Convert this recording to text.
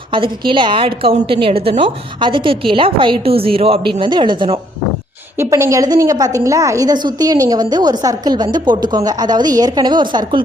அதுக்கு கீழே ஆட் கவுண்ட்டுன்னு எழுதணும். அதுக்கு கீழே 520 அப்படின்னு வந்து எழுதணும். இப்போ நீங்கள் எழுதுனீங்க பார்த்தீங்களா, இதை சுற்றியும் நீங்கள் வந்து ஒரு சர்க்கிள் வந்து போட்டுக்கோங்க. அதாவது ஏற்கனவே ஒரு சர்க்கிள்.